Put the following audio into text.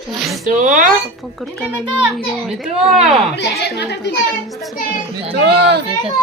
ಪಪ್ಪು ಕುಡ್ಕೊಂಡು ನಾನು ವೀಡಿಯೋ ಮಾಡಿದೆ. ಮಿತು.